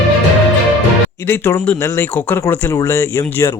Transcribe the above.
இதைத் தொடர்ந்து நெல்லை கொக்கரகுளத்தில் உள்ள எம்ஜிஆர்.